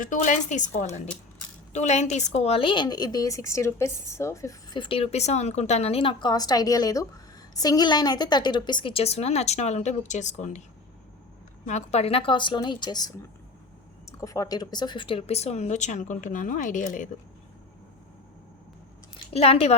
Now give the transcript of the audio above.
Two lines తీసుకోవాలండి, two line తీసుకోవాలి. And ఇది 60 రూపీస్, 50 రూపీస్ అనుకుంటానండి, నాకు కాస్ట్ ఐడియా లేదు. సింగిల్ లైన్ అయితే 30 రూపీస్కి ఇచ్చేస్తున్నాను. నచ్చిన వాళ్ళు ఉంటే బుక్ చేసుకోండి. నాకు పడిన కాస్ట్లోనే ఇచ్చేస్తున్నాను. ఒక 40 రూపీస్, 50 రూపీస్ ఉండొచ్చు అనుకుంటున్నాను, ఐడియా లేదు. ఇలాంటి.